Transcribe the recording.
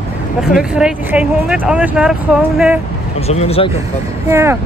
Maar gelukkig reed hij geen 100, anders waren we gewoon... Anders hebben we aan de zijkant gehad. Ja.